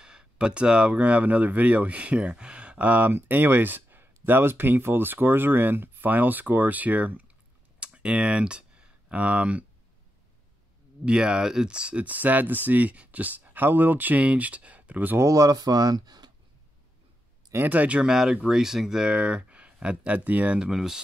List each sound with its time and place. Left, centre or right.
0.0 s speech: centre
7.8 s a sound: right
11.1 s speech: centre; by 15.1 s right
15.1 s speech: right
17.6 s speech: right
18.0 s speech: centre
20.2 s speech: right
20.7 s speech: centre